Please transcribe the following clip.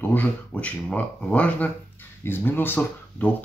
Тоже очень важно. Из минусов доктор.